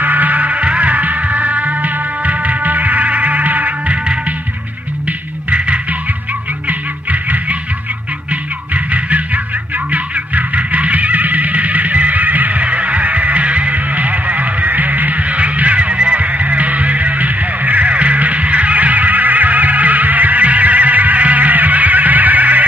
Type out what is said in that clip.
(no speech)